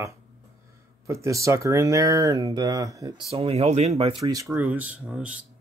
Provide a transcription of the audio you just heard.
Put this sucker in there, and it's only held in by 3 screws. There's